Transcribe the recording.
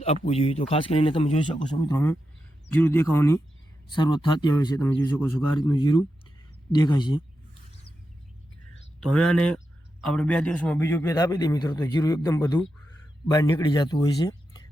આપવું જોઈએ. તો ખાસ કરીને તમે જોઈ શકો છો મિત્રો, હવે જીરું દેખાવાની શરૂઆત થતી આવે છે. તમે જોઈ શકો છો કે આ રીતનું જીરું દેખાય છે. તો હવે આને આપણે 2 દિવસમાં બીજો પેત આપી દઈએ મિત્રો, તો જીરું એકદમ બધું બહાર નીકળી જતું હોય છે.